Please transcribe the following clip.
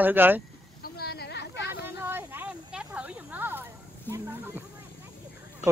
Thử coi. Không lên rồi đó, lên thôi, nãy em test thử giùm nó rồi.